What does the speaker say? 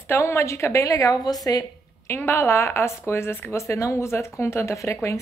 Então, uma dica bem legal você embalar as coisas que você não usa com tanta frequência.